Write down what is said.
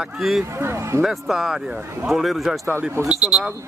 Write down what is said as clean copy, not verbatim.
Aqui nesta área, o goleiro já está ali posicionado.